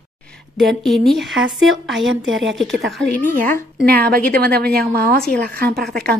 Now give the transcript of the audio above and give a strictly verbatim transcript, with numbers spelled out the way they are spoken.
Dan ini hasil ayam teriyaki kita kali ini ya. Nah, bagi teman-teman yang mau silahkan praktekkan.